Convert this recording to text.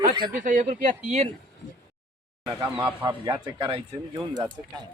2601 रुपया तीन. नका माफ घ्यायचं करायचं आणि घेऊन जायचं काय.